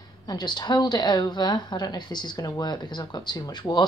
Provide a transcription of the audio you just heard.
And just hold it over. I don't know if this is going to work because I've got too much water.